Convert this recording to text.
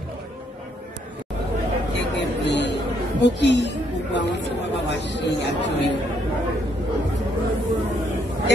Gẹ́gẹ́ bí mo kí gbogbo àwọn tí wọ́n bá wa ṣe àjọyọ̀.